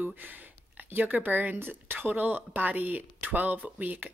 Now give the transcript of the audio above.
Yogaburn's Total Body 12-week